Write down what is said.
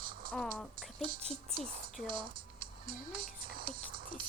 Aa, köpek kiti istiyor. Neden herkes köpek kiti?